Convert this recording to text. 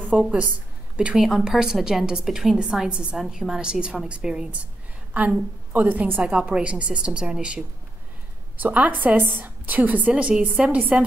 Focus on personal agendas between the sciences and humanities from experience, and other things like operating systems are an issue. So access to facilities, 77.